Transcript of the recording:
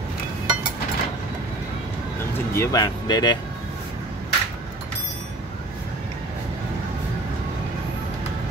Em xin dĩa vàng DD.